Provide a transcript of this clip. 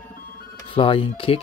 Flying kick.